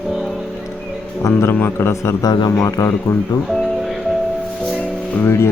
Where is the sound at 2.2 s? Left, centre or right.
Left.